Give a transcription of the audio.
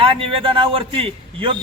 या निवेदनावरती योग्य.